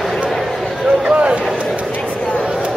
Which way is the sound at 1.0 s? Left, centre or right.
Right.